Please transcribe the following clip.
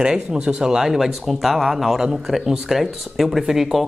Crédito no seu celular, ele vai descontar lá na hora nos créditos. Eu preferi colocar.